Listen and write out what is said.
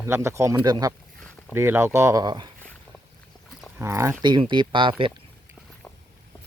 ลำตะคองเหมือนเดิมครับ ดีเราก็ หาตีปลาเฟ็ด